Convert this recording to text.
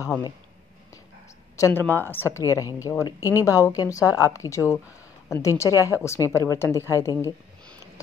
भाव में चंद्रमा सक्रिय रहेंगे और इन्हीं भावों के अनुसार आपकी जो दिनचर्या है उसमें परिवर्तन दिखाई देंगे। तो